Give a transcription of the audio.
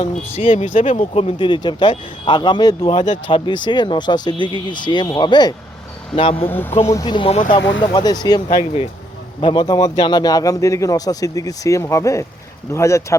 CM হিসেবে মুখ্যমন্ত্রী হিসেবে চাই। আগামী 2026-এ নওশাদ সিদ্দিকী কি সিএম হবে না মুখ্যমন্ত্রী মমতা বন্দ্যোপাধ্যায় সিএম থাকবে? ভাই মতামত জানাবে। আগামী দিনে কি নওশাদ সিদ্দিকী সিএম হবে 2026?